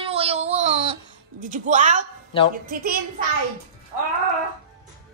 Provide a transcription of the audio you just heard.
Did you go out? No. You sit inside. Ah.